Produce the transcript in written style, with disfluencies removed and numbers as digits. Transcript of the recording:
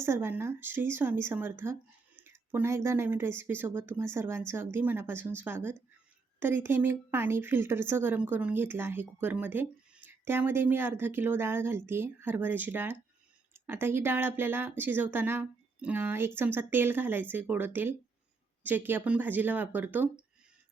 सर्वांना श्री स्वामी समर्थ. पुन्हा एकदा नवीन रेसिपीसोबत तुम्हा सर्वांचं अगदी मनापासून स्वागत. तर इथे मी पाणी फिल्टरचं गरम करून घेतलं आहे कुकरमध्ये. त्यामध्ये मी अर्धा किलो डाळ घालते, हरभऱ्याची डाळ. आता ही डाळ आपल्याला शिजवताना एक चमचा तेल घालायचं आहे, गोडं तेल, जे की आपण भाजीला वापरतो.